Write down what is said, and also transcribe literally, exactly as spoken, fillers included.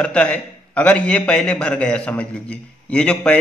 भरता है। अगर ये पहले भर गया, समझ लीजिए ये जो पहले।